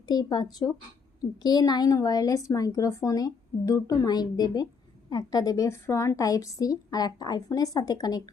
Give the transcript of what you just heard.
দেখতেই পাচ্ছ K9 wireless মাইক্রোফোনে দুটো মাইক দেবে, একটা দেবে front type C আর একটা আইফোনের সাথে কানেক্ট।